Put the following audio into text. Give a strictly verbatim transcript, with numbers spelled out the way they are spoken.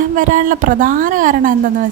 വരാനുള്ള പ്രധാന കാരണം എന്തെന്ന്.